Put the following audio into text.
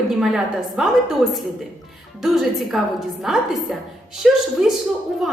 Малята, з вами досліди. Дуже цікаво дізнатися, що ж вийшло у вас.